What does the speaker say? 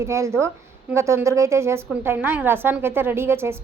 తినేది. ఇంకా తొందరగా అయితే చేసుకుంటాయినా రసానికి అయితే రెడీగా చేసి.